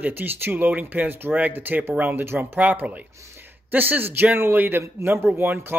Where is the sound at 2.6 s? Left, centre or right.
Right.